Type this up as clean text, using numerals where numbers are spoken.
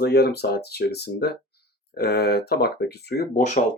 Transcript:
Yarım saat içerisinde tabaktaki suyu boşaltıyoruz.